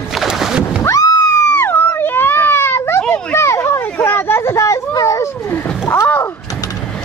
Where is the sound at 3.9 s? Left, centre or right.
Left.